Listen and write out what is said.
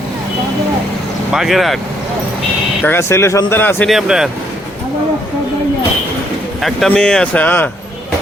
বাগেরহাট। কাকা, ছেলে সন্তান আসেনি আপনার? একটা মেয়ে আছে। হ্যাঁ।